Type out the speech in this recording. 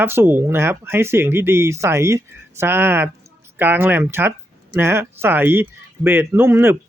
พสูงนะครับ ให้เสียงที่ดีใส สะอาดกลางแหลมชัดนะฮะใส เบสนุ่มหนึบ